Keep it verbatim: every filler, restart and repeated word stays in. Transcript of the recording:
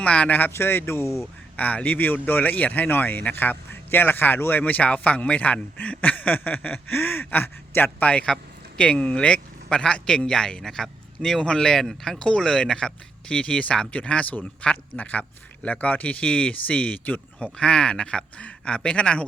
มานะครับช่วยดูอ่ารีวิวโดยละเอียดให้หน่อยนะครับ แจ้งราคาด้วยเมื่อเช้าฟังไม่ทัน อ่ะจัดไปครับเก่งเล็กปะทะเก่งใหญ่นะครับ New Holland ทั้งคู่เลยนะครับ ที ที สามจุดห้าศูนย์ พัดนะครับ แล้วก็ ที ที สี่จุดหกห้า นะครับอ่าเป็นขนาด